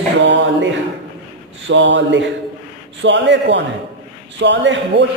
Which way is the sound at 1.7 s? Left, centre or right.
Right.